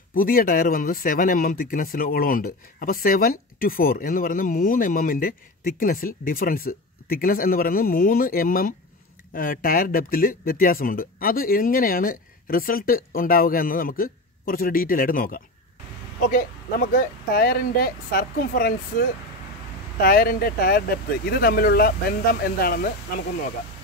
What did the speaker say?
പുതിയ ടയർ വന്നത് 7 mm തിക്നെസ്സിലോളം ഉണ്ട്. അപ്പോൾ 7 to 4 എന്ന് പറയുന്ന 3 mmന്റെ തിക്നെസ്സിൽ ഡിഫറൻസ്, തിക്നെസ് എന്ന് പറയുന്നത് 3 mm ടയർ ഡെപ്തിൽ വ്യത്യാസമുണ്ട്. അത് എങ്ങനെയാണ് റിസൾട്ട് ഉണ്ടാവുക എന്ന് നമുക്ക് കുറച്ചുകൂടി ഡീറ്റെയിൽ ആയിട്ട് നോക്കാം. ഓക്കെ, നമുക്ക് ടയറിന്റെ സർക്കംഫറൻസ്, ടയറിന്റെ ടയർ ഡെപ്ത്, ഇത് തമ്മിലുള്ള ബന്ധം എന്താണെന്ന് നമുക്കൊന്ന് നോക്കാം.